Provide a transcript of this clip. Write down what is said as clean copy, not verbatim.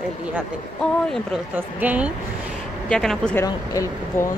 El día de hoy en Productos Game, ya que nos pusieron el cupón.